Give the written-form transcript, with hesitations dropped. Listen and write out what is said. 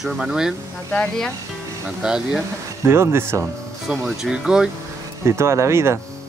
Yo, Emanuel. Natalia. Natalia. ¿De dónde son? Somos de Chivilcoy. ¿De toda la vida?